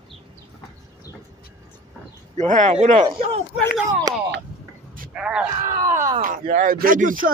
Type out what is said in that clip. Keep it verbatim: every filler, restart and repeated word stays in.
Yo, Hal, what up? Yo, Bernard! Ah! Yeah, all right, baby. How your son?